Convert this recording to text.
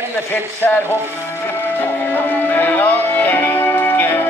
Feltkjær hoff. Med å tenke.